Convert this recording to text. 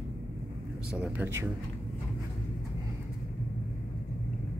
Here's another picture.